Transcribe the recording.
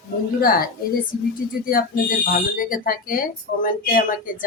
বন্ধুরা, এই রেসিপিটি যদি আপনাদের ভালো লেগে থাকে কমেন্টে আমাকে।